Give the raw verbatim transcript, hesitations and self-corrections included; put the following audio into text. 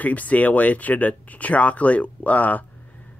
Cream sandwich and a chocolate uh,